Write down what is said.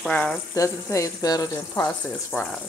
Fries doesn't taste better than processed fries.